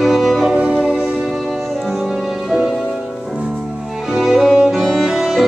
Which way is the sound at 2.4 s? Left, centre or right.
Centre.